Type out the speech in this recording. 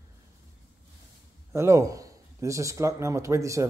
Hello, this is clock number 27.